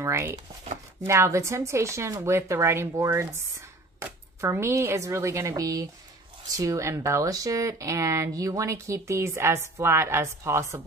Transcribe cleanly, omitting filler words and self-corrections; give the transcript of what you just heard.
Write. Now, the temptation with the writing boards for me is really going to be to embellish it, and you want to keep these as flat as possible.